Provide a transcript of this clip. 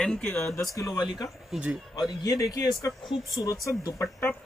10 kilo वाली का जी। और ये देखिए इसका खूबसूरत सा दुपट्टा।